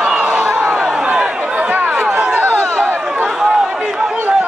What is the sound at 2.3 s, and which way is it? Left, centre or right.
Chatter, right.